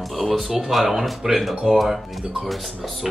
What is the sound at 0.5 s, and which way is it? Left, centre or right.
Speech, centre.